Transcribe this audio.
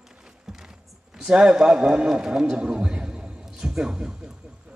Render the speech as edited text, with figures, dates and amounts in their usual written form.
સાહેબ, આ ગોમનો ધર્મ જબરું હોય, શું કેવું?